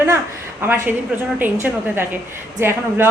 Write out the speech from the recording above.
না আমার সেদিন প্রচণ্ড টেনশন হতে থাকে যে এখনও ভ্লগ।